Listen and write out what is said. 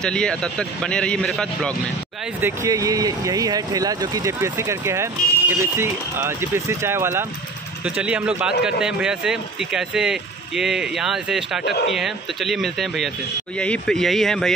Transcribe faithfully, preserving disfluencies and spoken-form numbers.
चलिए तब तक बने रहिए मेरे साथ ब्लॉग में। गाइस देखिए ये यही है ठेला जो कि जेपीएससी करके है, जेपीएससी जेपीएससी चाय वाला। तो चलिए हम लोग बात करते हैं भैया से कि कैसे ये यहाँ से स्टार्टअप किए हैं। तो चलिए मिलते हैं भैया से। तो यही यही है भैया।